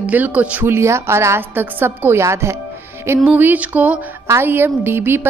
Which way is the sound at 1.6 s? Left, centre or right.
Right.